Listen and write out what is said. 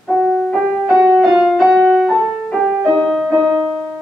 (no speech)